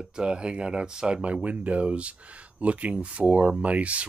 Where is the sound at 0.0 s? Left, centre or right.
Centre.